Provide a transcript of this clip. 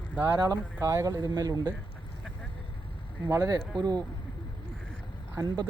ധാരാളം കായകൾ ഇതിന്മേലുണ്ട്. വളരെ ഒരു 50.